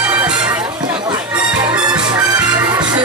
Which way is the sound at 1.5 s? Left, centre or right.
Centre.